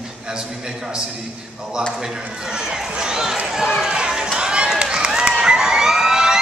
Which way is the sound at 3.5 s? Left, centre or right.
Centre.